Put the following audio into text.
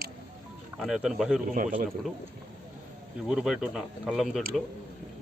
అనే అతను బహిర్ముఖంకి వచ్చినప్పుడు ఈ ఊరు బయట ఉన్న కల్లందొడ్లో.